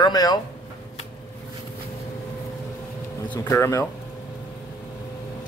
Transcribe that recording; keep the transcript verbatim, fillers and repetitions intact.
Caramel. Need some caramel.